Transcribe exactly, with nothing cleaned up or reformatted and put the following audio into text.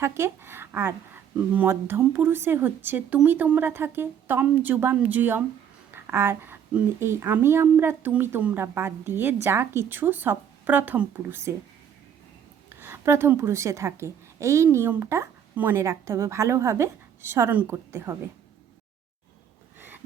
থাকে, আর মধ্যম পুরুষে হচ্ছে তুমি তোমরা থাকে, তম যুবাম যুয়ম। আর এই আমি আমরা তুমি তোমরা বাদ দিয়ে যা কিছু সব প্রথম পুরুষে প্রথম পুরুষে থাকে। এই নিয়মটা মনে রাখতে হবে, ভালোভাবে স্মরণ করতে হবে।